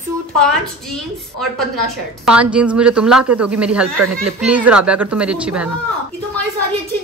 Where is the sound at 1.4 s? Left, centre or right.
Centre.